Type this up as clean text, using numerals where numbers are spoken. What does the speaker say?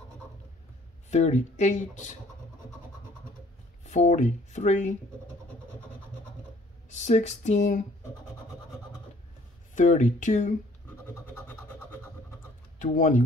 38, 43, 16, 32, 21.